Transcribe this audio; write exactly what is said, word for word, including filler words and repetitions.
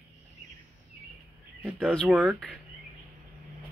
It does work.